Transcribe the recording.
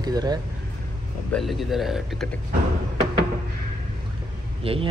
किधर है बेल, किधर है? टिकट यही है।